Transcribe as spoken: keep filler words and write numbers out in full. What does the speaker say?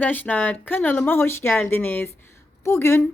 Arkadaşlar, kanalıma hoş geldiniz. Bugün